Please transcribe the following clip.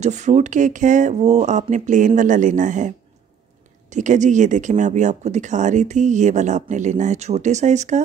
जो fruit cake है वो आपने प्लेन वाला लेना है, ठीक है जी। ये देखिए मैं अभी आपको दिखा रही थी, ये वाला आपने लेना है छोटे साइज़ का।